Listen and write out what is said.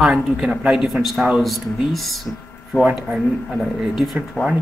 And you can apply different styles to this. If you want a different one,